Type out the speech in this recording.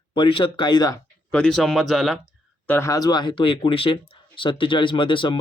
परिषद कायदा कधी संमत झाला? तर हा जो आहे तो 1947मध्ये संमत.